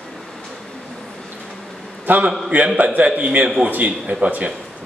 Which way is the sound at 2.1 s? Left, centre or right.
Right.